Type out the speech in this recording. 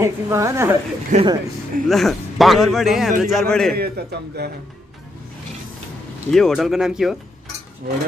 ल चरबडे, हाम्रो चरबडे। यो होटलको नाम के हो?